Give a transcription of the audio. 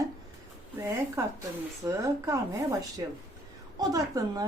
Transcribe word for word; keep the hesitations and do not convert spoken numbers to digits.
Ve kartlarımızı karmaya başlayalım. Odaklanın.